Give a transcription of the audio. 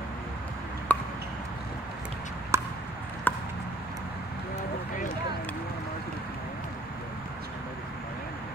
Yeah, we want to market it to Miami, but you know, maybe to Miami.